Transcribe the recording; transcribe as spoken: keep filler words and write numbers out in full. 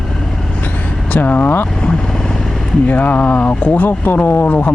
자, 이야, 고속도로로.